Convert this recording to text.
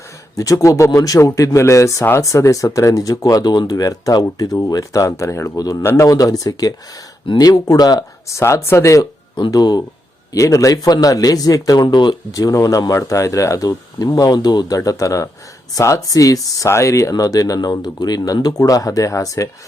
ನಿಜಕ್ಕೂ ಒಬ್ಬ ಮನುಷ್ಯ ಹುಟ್ಟಿದ ಮೇಲೆ ಸಾಧಿಸದೆ ಸತ್ರೆ ನಿಜಕ್ಕೂ ಅದು ಒಂದು ವ್ಯರ್ಥ, ಹುಟ್ಟಿದು ವ್ಯರ್ಥ ಅಂತಾನೆ ಹೇಳ್ಬೋದು ನನ್ನ ಒಂದು ಅನಿಸಿಕೆ. ನೀವು ಕೂಡ ಸಾಧಿಸದೆ ಒಂದು ಏನು ಲೈಫನ್ನ ಲೇಜಿಯಾಗಿ ತಗೊಂಡು ಜೀವನವನ್ನ ಮಾಡ್ತಾ ಇದ್ರೆ ಅದು ನಿಮ್ಮ ಒಂದು ದಡ್ಡತನ. ಸಾಧಿಸಿ ಸಾಯಿರಿ ಅನ್ನೋದೇ ನನ್ನ ಒಂದು ಗುರಿ. ನಂದು ಕೂಡ ಅದೇ ಆಸೆ.